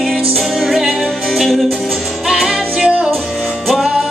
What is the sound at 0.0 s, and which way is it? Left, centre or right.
Music, centre.